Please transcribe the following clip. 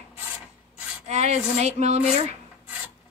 That is an 8mm.